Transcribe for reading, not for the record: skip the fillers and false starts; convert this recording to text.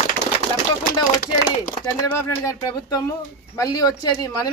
తప్పకుండా వచ్చేది చంద్రబాబు నాయుడు గారి ప్రభుత్వము, మళ్ళీ వచ్చేది మన.